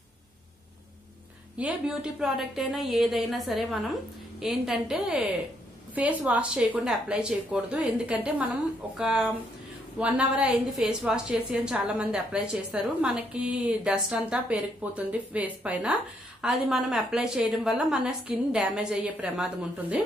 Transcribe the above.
ఏ beauty product అయినా ఏదైనా సరే మనం ఏంటంటే ఫేస్ వాష్ చేయకుండా అప్లై చేయకూడదు. ఎందుకంటే మనం ఒక 1 అవర్ అయింది ఫేస్ వాష్ చేసి అని చాలా మంది అప్లై చేస్తారు. మనకి డస్ట్ అంతా పేరుకుపోతుంది ఫేస్ పైన. అది మనం అప్లై చేయడం వల్ల మన స్కిన్ డ్యామేజ్ అయ్యే ప్రమాదం ఉంటుంది.